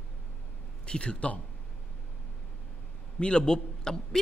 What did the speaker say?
ທີ່ຖືກຕ້ອງ ມີລະບົບທຳອິ